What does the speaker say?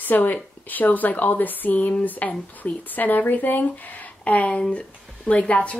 So it shows like all the seams and pleats and everything, and like that's